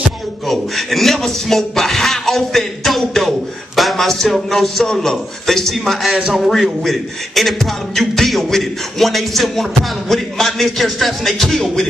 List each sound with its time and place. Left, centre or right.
0.5 s a man's voice: centre
6.3 s beatboxing: centre